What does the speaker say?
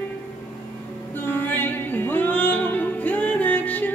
The Rainbow Connection.